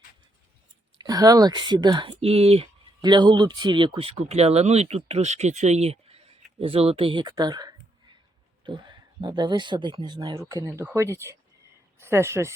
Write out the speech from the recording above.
Галаксі, да, і для голубців якусь купляла. Ну і тут трошки цієї золотий гектар. То треба висадити, не знаю, руки не доходять. Все щось.